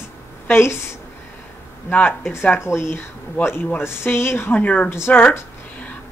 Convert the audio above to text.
Face. Not exactly what you want to see on your dessert.